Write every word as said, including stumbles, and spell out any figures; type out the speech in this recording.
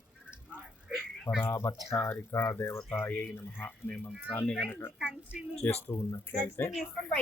పరాభట్టారికా దేవతాయై నమః అనే మంత్రాన్ని గనక చేస్తూ ఉన్నట్లయితే.